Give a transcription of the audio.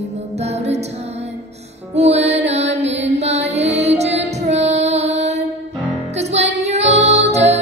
About a time when I'm in my aged prime. 'Cause when you're older.